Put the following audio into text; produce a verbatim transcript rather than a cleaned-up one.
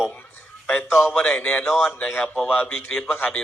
ผมไปต่อบ่ได้แน่นอนนะครับ เพราะว่าวิกฤตมหาดี